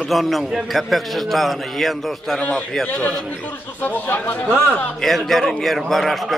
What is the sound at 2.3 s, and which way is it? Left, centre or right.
Speech, centre.